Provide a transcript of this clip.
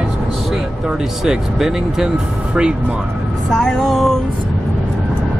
Can see 36 Bennington Fremont. Silos.